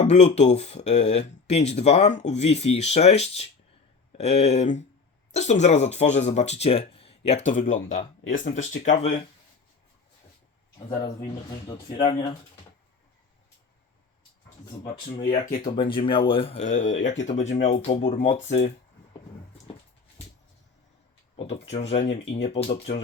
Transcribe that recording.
Bluetooth 5.2, Wi-Fi 6. Zresztą zaraz otworzę, zobaczycie, jak to wygląda. Jestem też ciekawy. Zaraz wyjmę coś do otwierania. Zobaczymy, jakie to będzie miało pobór mocy pod obciążeniem i nie pod obciążeniem.